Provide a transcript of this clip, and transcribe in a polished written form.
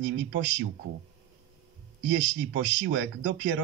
Nimi posiłku. Jeśli posiłek dopiero